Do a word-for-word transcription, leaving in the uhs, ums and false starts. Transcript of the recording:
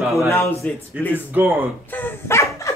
Pronounce it, please. It is gone.